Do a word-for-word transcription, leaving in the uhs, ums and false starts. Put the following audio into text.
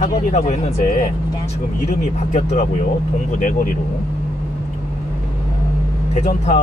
사거리라고 했는데 지금 이름이 바뀌었더라고요. 동부 네거리로. 대전타.